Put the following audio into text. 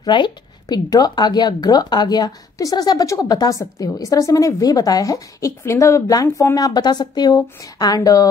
Right, फिर ड आ गया, ग्र आ गया। तो इस तरह से आप बच्चों को बता सकते हो। इस तरह से मैंने वे बताया है, एक fill in the blank form में आप बता सकते हो। एंड।